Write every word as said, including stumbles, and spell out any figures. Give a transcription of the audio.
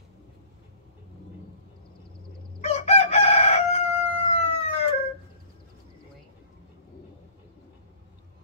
Wait.